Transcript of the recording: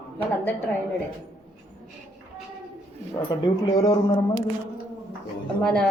వాళ్ళందరు ట్రైన్డే. అక్కడ డ్యూటీలు ఎవరెవరు ఉన్నారమ్మా? మన.